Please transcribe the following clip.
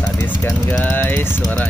Habiskan guys suara.